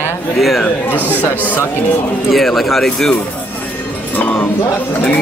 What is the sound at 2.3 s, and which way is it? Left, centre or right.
Speech, centre.